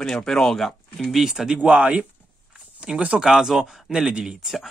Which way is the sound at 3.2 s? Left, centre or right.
Centre.